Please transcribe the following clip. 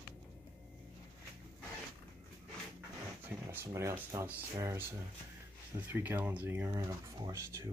I think there's somebody else downstairs. The 3 gallons of urine I'm forced to.